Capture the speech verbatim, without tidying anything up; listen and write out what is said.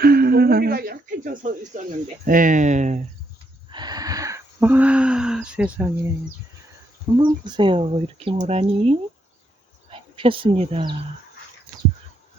봉우리가 이렇게 져서 있었는데. 예. 와, 세상에. 한번 보세요. 이렇게 모란이 많이 폈습니다.